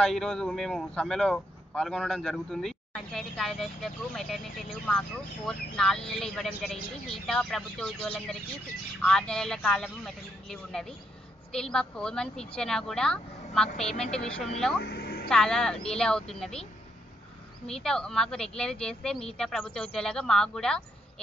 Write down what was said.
ఈరోజు మేము సమ్మెలో పాల్గొనడం జరుగుతుంది. పంచాయతీ కార్యదర్శులకు మెటర్నిటీ లీవ్ మాకు 4 నెలలు ఇవ్వడం జరిగింది. మిగతా ప్రభుత్వ ఉద్యోగులందరికీ 6 నెలల కాలం మెటర్నిటీ లీవ్ ఉన్నది. స్టిల్ మాకు 4 మంత్స్ ఇచ్చినా కూడా మాకు పేమెంట్ విషయంలో చాలా డిలే అవుతున్నది. మిగతా మాకు రెగ్యులర్ చేస్తే మిగతా ప్రభుత్వ ఉద్యోగులుగా మాకు కూడా.